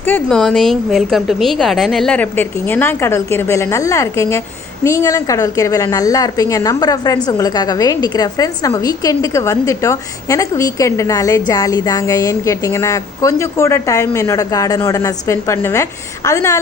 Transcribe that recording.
Good morning, welcome to me garden. எல்லோரும் எப்படி இருக்கீங்க? நான் கடவுள் கிருபையில் நல்லா இருக்கேங்க. நீங்களும் கடவுள் கிருபையில் நல்லா இருப்பீங்க நம்புகிற ஃப்ரெண்ட்ஸ். உங்களுக்காக வேண்டிக்கிற ஃப்ரெண்ட்ஸ், நம்ம வீக்கெண்டுக்கு வந்துட்டோம். எனக்கு வீக்கெண்டுனாலே ஜாலி தாங்க. ஏன்னு கேட்டிங்கன்னா கொஞ்சம் கூட டைம் என்னோடய கார்டனோட நான் ஸ்பெண்ட் பண்ணுவேன். அதனால.